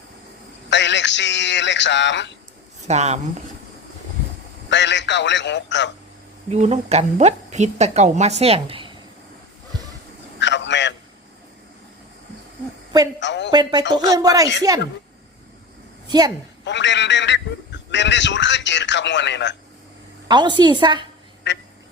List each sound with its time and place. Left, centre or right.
0.7 s a man's voice: left
2.8 s speech: right
4.7 s a man's voice: left
6.5 s speech: right
10.4 s a sound: left
13.1 s a man's voice: left
13.5 s speech: centre
16.0 s a woman's voice: centre
16.6 s a man's voice: left
20.2 s speech: centre
21.5 s vehicle: left